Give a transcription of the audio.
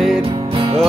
(no speech)